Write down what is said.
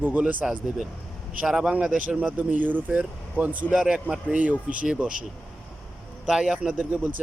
গুগলে সার্চ দেবেন। সারা বাংলাদেশের মাধ্যমে ইউরোপের কনসুলার একমাত্র এই অফিসে বসে। তাই আপনাদেরকে বলছি।